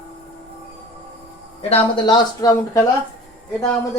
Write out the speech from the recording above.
এটা আমাদের last round খেলা। এটা আমাদের।